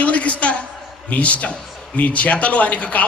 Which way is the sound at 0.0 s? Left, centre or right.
Left.